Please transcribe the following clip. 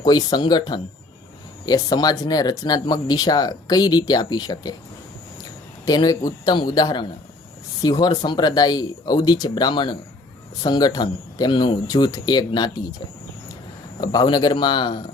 કોઈ સંગઠન એ સમાજને રચનાત્મક દિશા કઈ રીતે આપી શકે તેનું એક ઉત્તમ ઉદાહરણ સિહોર સંપ્રદાય ઔદિચ્ય બ્રાહ્મણ સંગઠન, તેમનું જૂથ એ જ્ઞાતિ છે. ભાવનગરમાં.